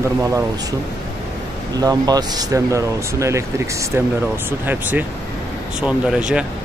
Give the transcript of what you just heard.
Olsun, lamba sistemleri olsun, elektrik sistemleri olsun, hepsi son derece.